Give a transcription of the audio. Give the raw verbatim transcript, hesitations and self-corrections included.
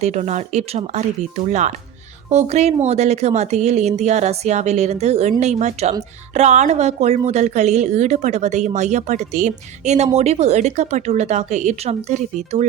Donald Trump அறிவித்துள்ளார். Ukraine மோதலுக்கு மத்தியில் இந்தியா ரஷ்யாவிலிருந்து எண்ணெய் மற்றும் இராணுவ கொள்முதல்களில் ஈடுபடுவதை மையப்படுத்தி இந்த முடிவு எடுக்கப்பட்டுள்ளதாக ட்ரம்ப் தெரிவித்துள்ளார்.